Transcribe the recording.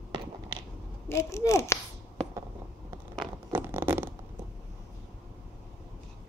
Like this.